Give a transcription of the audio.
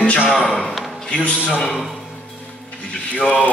John Huston dirigió.